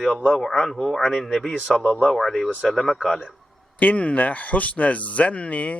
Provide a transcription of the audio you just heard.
Radıyallahu anhu anin Nebi sallallahu aleyhi ve selleme kâle. İnne husne zanni.